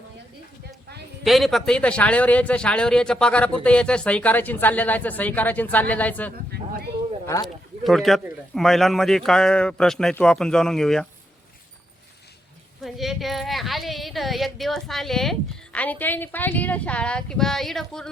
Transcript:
त्यांनी फक्त इथं शाळेवर यायचं, शाळेवर यायचं, पगारापुरतं यायचं, सही करायची आणि चालल्या जायचं, सही करायची आणि चालल्या जायचं. हा? थोडक्यात महिलांमध्ये काय प्रश्न आहे तो आपण जाणून घेऊया. म्हणजे ते आले इथं, एक दिवस आले आणि त्यांनी पाहिली इडं शाळा की बा इडं पूर्ण.